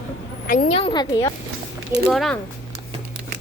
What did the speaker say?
안녕하세요. 이거랑.